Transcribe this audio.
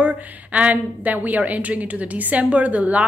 And then we are entering into the December, the last.